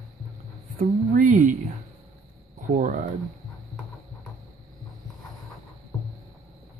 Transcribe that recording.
3 chloride.